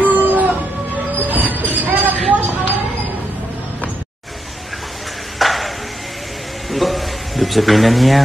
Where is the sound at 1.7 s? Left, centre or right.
Right.